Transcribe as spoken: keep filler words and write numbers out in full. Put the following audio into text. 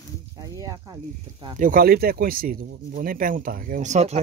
Isso aí é a calipta, tá? Eucalipto é conhecido, não vou nem perguntar. É um santo.